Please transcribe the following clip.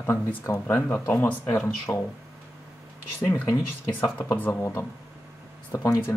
От английского бренда Thomas Earnshaw. Часы механические с автоподзаводом. С дополнительной.